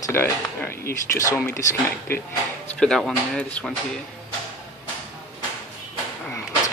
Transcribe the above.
Today. You just saw me disconnect it. Let's put that one there, this one here. Oh, what's